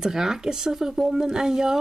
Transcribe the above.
Draak is er verbonden aan jou.